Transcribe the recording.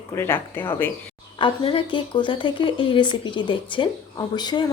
করে রাখতে হবে। আপনারা কে কোথা থেকে এই রেসিপিটি দেখছেন অবশ্যই।